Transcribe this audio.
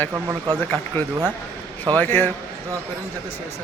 এখন মনে কর যে কাট করে দেবো। হ্যাঁ, সবাইকে দোয়া করেন যাতে।